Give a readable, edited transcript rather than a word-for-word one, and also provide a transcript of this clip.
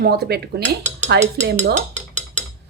మూత పెట్టుకుని హై ఫ్లేమ్లో.